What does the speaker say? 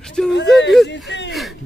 གཅན་གཟན་གི།